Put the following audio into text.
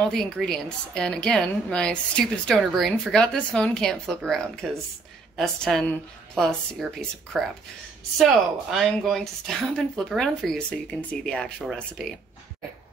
All the ingredients, and again, my stupid stoner brain forgot this phone can't flip around because S10 Plus, you're a piece of crap. So I'm going to stop and flip around for you so you can see the actual recipe.